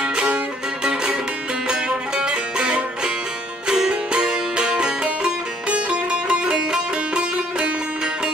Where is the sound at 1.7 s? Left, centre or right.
Right.